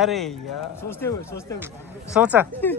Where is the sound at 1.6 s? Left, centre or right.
Centre.